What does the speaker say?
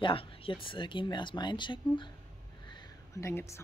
Ja, jetzt gehen wir erstmal einchecken und dann gibt es noch